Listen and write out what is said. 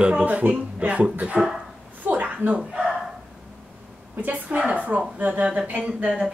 The food, the food, the food. Food ah, no. We just clean the floor, the pen, the.